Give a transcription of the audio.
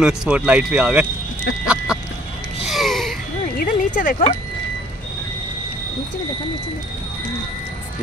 Spotlight पे आ गए। हाँ, इधर नीचे देखो, नीचे भी देखो, नीचे देखो।